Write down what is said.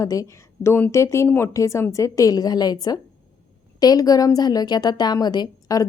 2 ते 3 मोठे चमचे तेल घालायचं. तेल गरम झालं की आता त्यामध्ये अर्धा